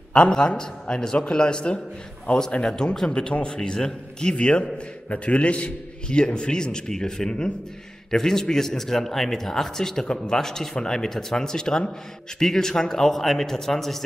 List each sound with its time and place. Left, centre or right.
0.3 s a man's voice: centre
2.3 s speech: left
2.6 s a man's voice: centre
8.1 s a man's voice: centre